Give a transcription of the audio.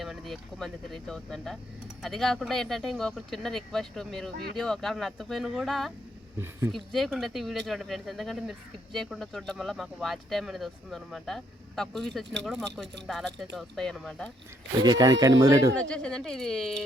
అనేది ఎక్కువ మందికి రీచ్ అవుతుందంట. అది కాకుండా ఏంటంటే ఇంకొక చిన్న రిక్వెస్ట్, మీరు వీడియో ఒకవేళ నచ్చపోయినా కూడా స్కిప్ చేయకుండా అయితే వీడియో చూడండి ఫ్రెండ్స్. ఎందుకంటే మీరు స్కిప్ చేయకుండా చూడడం వల్ల మాకు వాచ్ టైం అనేది వస్తుంది అనమాట. తక్కువ వ్యూస్ వచ్చినా కూడా మాకు కొంచెం డాలర్స్ అయితే వస్తాయి అనమాట. ఓకే, కానీ కానీ మొదలెట్టు. ఇప్పుడు వచ్చేసి ఏంటంటే ఇది.